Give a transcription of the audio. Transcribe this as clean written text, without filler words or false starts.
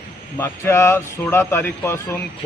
मागच्या 16 तारीखपासून.